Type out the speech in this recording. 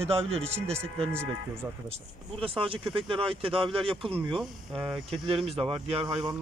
Tedaviler için desteklerinizi bekliyoruz arkadaşlar. Burada sadece köpeklere ait tedaviler yapılmıyor. Kedilerimiz de var, diğer hayvanlar.